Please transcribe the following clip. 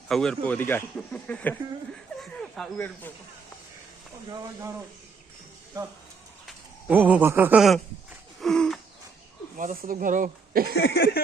হাউয়ের পো, এদিকে আয়। হাউয়ের পো। ও বাবা। মাথা ধরো।